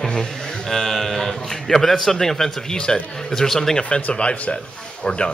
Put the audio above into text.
Yeah, but that's something offensive he said. Is there something offensive I've said or done?